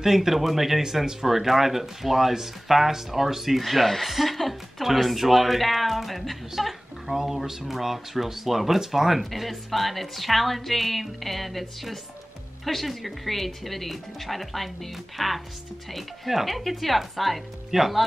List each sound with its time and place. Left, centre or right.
0.0 s a woman's voice: centre